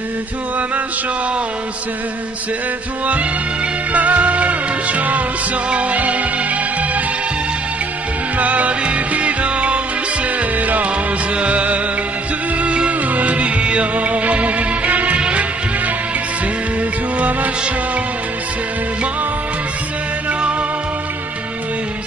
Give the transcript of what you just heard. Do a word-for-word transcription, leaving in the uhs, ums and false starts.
C'est toi ma chance, c'est toi ma chanson, ma vie qui danse, danse, tourbillon. C'est toi ma chance, mon.